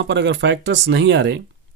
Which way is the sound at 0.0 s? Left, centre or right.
Right.